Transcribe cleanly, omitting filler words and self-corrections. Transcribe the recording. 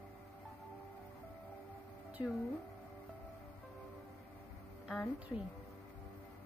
2 and 3.